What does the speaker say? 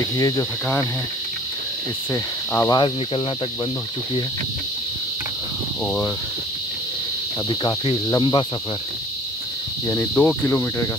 ये जो थकान है इससे आवाज़ निकलना तक बंद हो चुकी है और अभी काफ़ी लंबा सफ़र, यानी 2 किलोमीटर का।